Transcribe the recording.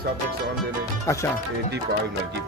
صاحب پاکستان دے نیں۔ اچھا۔ 85، 90۔